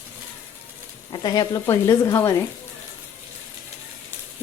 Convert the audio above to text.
आता हे आपलं पहिलंच घावन आहे.